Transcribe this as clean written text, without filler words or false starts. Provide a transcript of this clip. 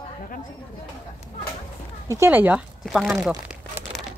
Iki lho ya dipangan kok.